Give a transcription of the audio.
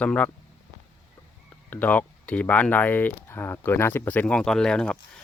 สำหรับ ดอกที่บ้านได้เกิน50%ของต้นแล้วนะครับ